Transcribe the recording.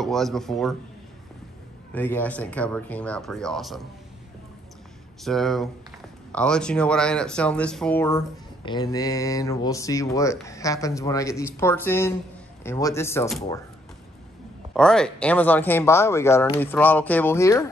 It was before. The gas tank cover came out pretty awesome. So I'll let you know what I end up selling this for, and then we'll see what happens when I get these parts in and what this sells for. All right, Amazon came by. We got our new throttle cable here.